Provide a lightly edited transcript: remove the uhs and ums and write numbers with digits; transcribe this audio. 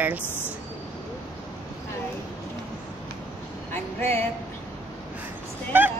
Hi. I'm Red. Stella.